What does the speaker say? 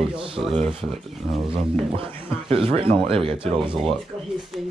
It was written on, there we go, $2 a lot.